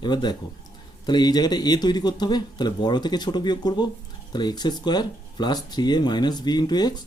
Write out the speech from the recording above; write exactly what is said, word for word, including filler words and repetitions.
এবার দেখো তাহলে এই জায়গাটা এ তৈরি করতে হবে তাহলে বড় থেকে ছোট বিয়োগ করব তাহলে x square plus three a minus b into x।